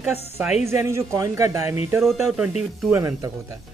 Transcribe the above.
का साइज यानी जो कॉइन का डायमीटर होता है वो 22 mm तक होता है।